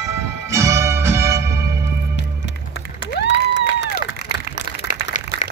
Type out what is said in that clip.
(no speech)